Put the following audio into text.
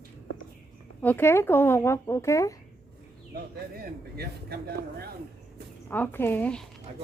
โอเค go walk โอเค Not that end, but you have to come down around. โอเค.